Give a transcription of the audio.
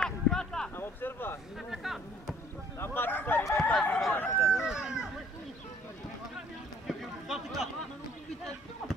Am observat. Dar bate soare, mai.